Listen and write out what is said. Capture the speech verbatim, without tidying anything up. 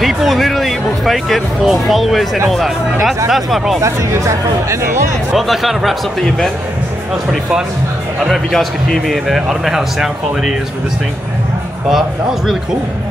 People literally will fake it for followers and all that. That's, exactly. That's my problem. That's the exact problem. And a lot of Well, that kind of wraps up the event. That was pretty fun. I don't know if you guys could hear me in there. I don't know how the sound quality is with this thing, but that was really cool.